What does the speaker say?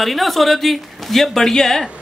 ना सौरभ जी, ये बढ़िया है।